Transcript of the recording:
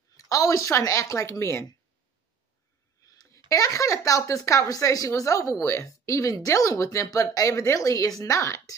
Always trying to act like men. And I kind of thought this conversation was over with, even dealing with them, but evidently it's not.